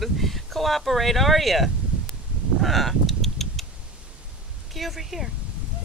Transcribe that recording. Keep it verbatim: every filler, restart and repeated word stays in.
Cooperate, are you? Huh. Get over here.